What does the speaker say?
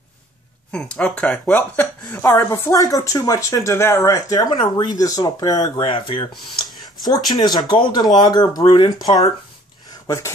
Okay, well, all right, before I go too much into that right there, I'm going to read this little paragraph here. Fortune is a golden lager brewed in part with